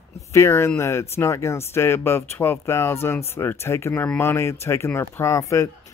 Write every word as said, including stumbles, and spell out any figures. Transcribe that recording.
fearing that it's not gonna stay above twelve thousand, so they're taking their money, taking their profit.